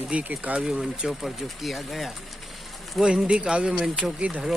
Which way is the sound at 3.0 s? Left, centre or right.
Centre.